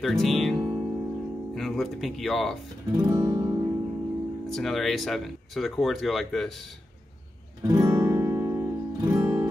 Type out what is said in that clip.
13, and then lift the pinky off. It's another A7. So the chords go like this.